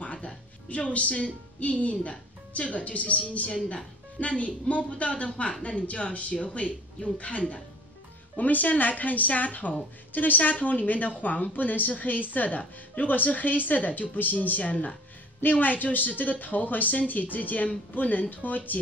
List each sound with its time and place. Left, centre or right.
0.0 s music: left
0.7 s speech: left